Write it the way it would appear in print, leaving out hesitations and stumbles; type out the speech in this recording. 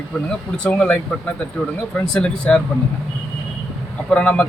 பண்ணுங்கள். பிடிச்சவங்க லைக் பட்டனை தட்டி விடுங்க. ஃப்ரெண்ட்ஸுகளுக்கு ஷேர் பண்ணுங்கள். அப்புறம் நம்ம